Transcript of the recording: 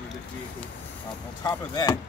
This vehicle. On top of that,